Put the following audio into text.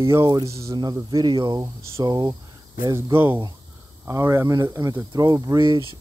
Yo, this is another video, so let's go. All right, I'm at the Trowbridge.